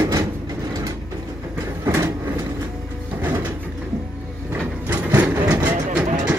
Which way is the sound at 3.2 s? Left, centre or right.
Right.